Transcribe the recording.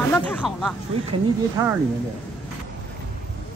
那太好了。属于肯尼迪汤里面的。